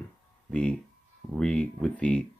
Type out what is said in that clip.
the